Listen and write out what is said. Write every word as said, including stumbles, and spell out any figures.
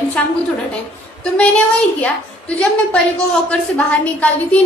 शाम को थोड़ा टाइम। तो मैंने वही किया। तो जब मैं परी को वॉकर से बाहर निकालती थी।